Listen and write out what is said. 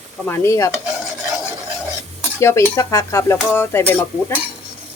ประมาณนี้ครับ เคี่ยวไปอีกสักพักครับ แล้วก็ใส่ใบมะกรูดนะ